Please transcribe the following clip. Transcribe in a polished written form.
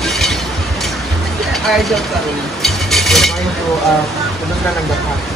We're going to punta sila ng Dakar.